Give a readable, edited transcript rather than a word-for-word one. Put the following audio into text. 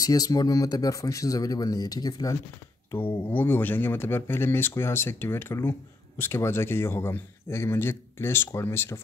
CS mode में मतलब यार फंक्शंस अवेलेबल नहीं है, ठीक है फ़िलहाल, तो वो भी हो जाएंगे। मतलब यार पहले मैं इसको यहाँ से एक्टिवेट कर लूँ, उसके बाद जाके ये होगा। एक मिनट, ये क्लैश स्क्वाड में सिर्फ।